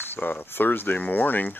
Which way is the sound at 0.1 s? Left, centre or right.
Left.